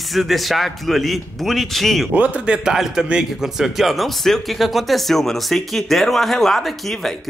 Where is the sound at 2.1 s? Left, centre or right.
Right.